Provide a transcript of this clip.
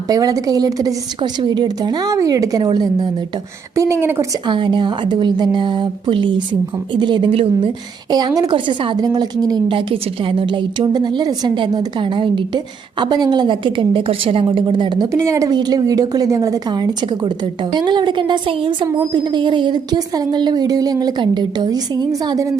അപ്പോൾ ഇവളത് കയ്യിലെടുത്തിട്ട് ജസ്റ്റ് കുറച്ച് വീഡിയോ എടുത്താണ്. ആ വീഡിയോ എടുക്കാൻ അവൾ നിന്ന് തന്നു കേട്ടോ. പിന്നെ ഇങ്ങനെ കുറച്ച് ആന, അതുപോലെ തന്നെ പുലി, സിംഹം, ഇതിലേതെങ്കിലും ഒന്ന്, അങ്ങനെ കുറച്ച് സാധനങ്ങളൊക്കെ ഇങ്ങനെ ഉണ്ടാക്കി വെച്ചിട്ടായിരുന്നു. ലൈറ്റ് കൊണ്ട് നല്ല രസമുണ്ടായിരുന്നു അത് കാണാൻ വേണ്ടിയിട്ട്. അപ്പോൾ ഞങ്ങൾ അതൊക്കെ കണ്ട് കുറച്ച് നേരം അങ്ങോട്ടും ഇങ്ങോട്ടും നടന്നു. പിന്നെ ഞങ്ങളുടെ വീട്ടിലെ വീഡിയോ കോളിൽ ഞങ്ങളത് കാണിച്ചൊക്കെ കൊടുത്തു കേട്ടോ. ഞങ്ങളവിടെ കണ്ട സെയിം സംഭവം പിന്നെ വേറെ ഏതൊക്കെയോ സ്ഥലങ്ങളിലെ വീഡിയോയിൽ ഞങ്ങൾ കണ്ടു കേട്ടോ. ഈ സെയിം സാധനം.